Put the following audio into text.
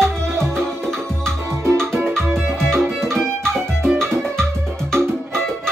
(no speech)